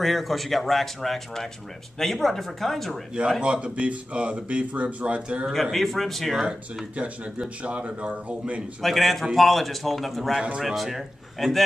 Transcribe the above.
Here, of course, you got racks and racks and racks of ribs. Now, you brought different kinds of ribs, right? Yeah, I brought the beef ribs right there. You got beef ribs here. Right, so you're catching a good shot at our whole menu. So like an anthropologist holding up the rack of ribs here. And then.